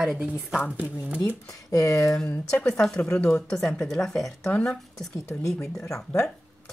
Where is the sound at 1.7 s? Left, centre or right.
Left.